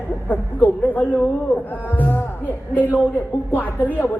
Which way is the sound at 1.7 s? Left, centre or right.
Left.